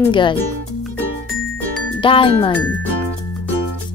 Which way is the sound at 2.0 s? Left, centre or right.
Centre.